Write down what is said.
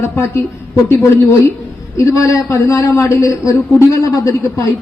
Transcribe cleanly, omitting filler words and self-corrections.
നടപ്പാക്കി പൊട്ടിപ്പൊളിഞ്ഞു പോയി. ഇതുപോലെ 14-ാം വാർഡിൽ ഒരു കുടിവെള്ള പദ്ധതിക്ക് പൈപ്പ്